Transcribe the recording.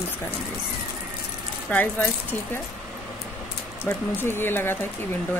Use करेंगे इसे। Price wise ठीक है, बट मुझे ये लगा था कि विंडो।